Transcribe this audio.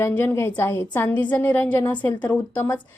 निरंजन घ्यायचं आहे. चांदीचं निरंजन असेल तर उत्तमच.